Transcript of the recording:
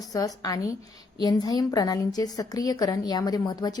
आणि एन्झाईम प्रणालींचे सक्रियकरण यामध्ये महत्त्वाची.